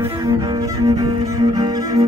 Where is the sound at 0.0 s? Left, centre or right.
Centre.